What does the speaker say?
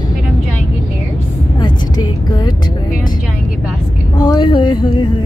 फिर हम जाएंगे लेयर्स। अच्छा ठीक, गुड। फिर हम जाएंगे बास्किन। ओए होए होए होए।